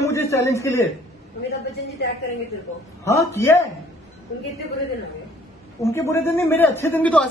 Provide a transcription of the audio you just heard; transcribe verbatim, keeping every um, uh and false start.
मुझे चैलेंज के लिए। अमिताभ बच्चन जी टैग करेंगे तेरे को। हाँ किया है। उनके इतने बुरे दिन हो गए। उनके बुरे दिन नहीं, मेरे अच्छे दिन भी तो।